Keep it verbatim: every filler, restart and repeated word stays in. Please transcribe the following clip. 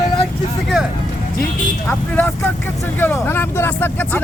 জি। আপনি রাস্তা আটকাচ্ছেন কেন? না না, আমি তো রাস্তা আটকাচ্ছি।